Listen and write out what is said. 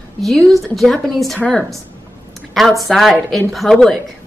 Used Japanese terms outside in public.